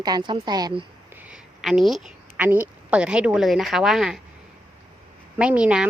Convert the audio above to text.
การซ่อมแซม อันนี้เปิดให้ดูเลยนะคะว่า ไม่มีน้ำ